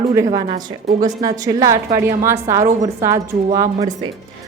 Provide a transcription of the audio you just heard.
રહેવાના છે. ઓગસ્ટના છેલ્લા અઠવાડિયામાં સારો વરસાદ જોવા મળશે.